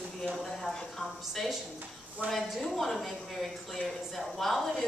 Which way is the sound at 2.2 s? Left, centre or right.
Right.